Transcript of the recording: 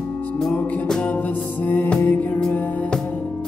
Smoke another cigarette.